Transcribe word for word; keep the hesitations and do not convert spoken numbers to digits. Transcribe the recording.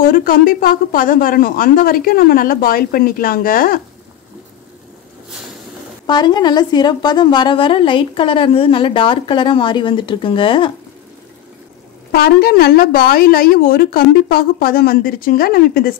ஒரு கம்பி பாகு பதம் வரணும், அந்த வரைக்கும் நம்ம நல்லா பாயில் பண்ணிக்கலாங்க. பாருங்க, நல்லா சிரப் பதம் வர வர லைட் கலராக இருந்தது நல்லா டார்க் கலராக மாறி வந்துட்டு இருக்குங்க. பாருங்க, நல்லா பாயில் ஆகி ஒரு கம்பி பாகு பதம் வந்துருச்சுங்க. நம்ம இப்போ இந்த